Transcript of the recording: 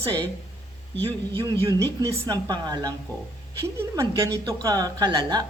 Kasi yung uniqueness ng pangalan ko, hindi naman ganito kalala.